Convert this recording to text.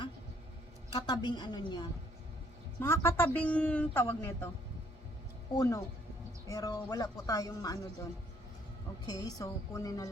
Katabing ano niya. Mga katabing tawag nito. Puno. Pero wala po tayong maano doon. Okay, so kunin na.